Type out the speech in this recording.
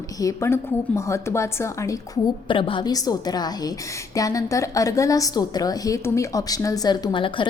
हे पण खूप महत्त्वाचं आणि खूप प्रभावी स्तोत्र आहे. त्यानंतर अर्गला स्तोत्र हे तुम्ही ऑप्शनल, जर तुम्हाला खरंच.